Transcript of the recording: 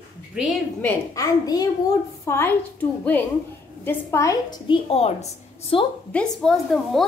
Brave men, and they would fight to win despite the odds. So this was the most